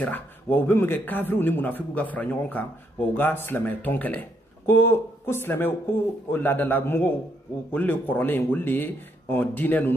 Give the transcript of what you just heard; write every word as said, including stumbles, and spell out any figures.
Wa u bɛ mun kɛ? Kafiriw ni munafigiw ka fara ɲɔgɔn kan, wa u ka silamɛ tɔn kɛlɛ. Ko ko silamɛw, ko laadala mɔgɔw, olu de kɔrɔlen, olu de ye diinɛ ninnu.